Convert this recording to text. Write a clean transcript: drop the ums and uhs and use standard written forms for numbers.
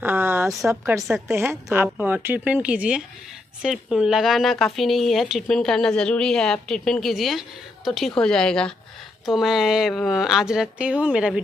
सब कर सकते हैं। तो आप ट्रीटमेंट कीजिए, सिर्फ लगाना काफ़ी नहीं है, ट्रीटमेंट करना ज़रूरी है। आप ट्रीटमेंट कीजिए तो ठीक हो जाएगा। तो मैं आज रखती हूँ मेरा।